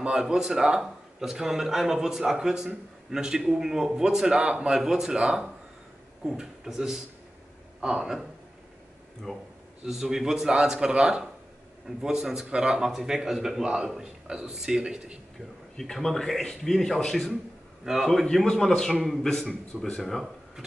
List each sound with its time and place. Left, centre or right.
0.0 s a man's voice: centre
9.3 s speech: centre
9.8 s a man's voice: centre
15.7 s speech: centre
17.9 s a man's voice: centre
18.3 s a man's voice: centre
20.0 s speech: centre